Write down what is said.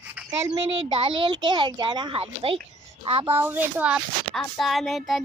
कल मैंने डाले ते हर जाना हाथ भाई, आप आओगे तो आप आपका आना।